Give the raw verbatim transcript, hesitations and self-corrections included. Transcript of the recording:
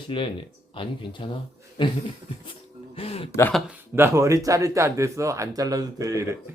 실래? 아니, 괜찮아. 나, 나 머리 자를 때 안 됐어. 안 잘라도 돼. 이래.